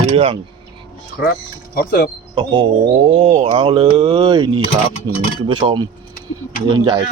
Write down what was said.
เรื่อง ครับพร้อมเสิร์ฟ โอ้โห เอาเลยนี่ครับคุณผู้ชม เรื่องใหญ่